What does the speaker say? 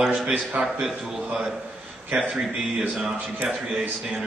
Base cockpit, dual HUD, Cat 3B is an option, Cat 3A standard.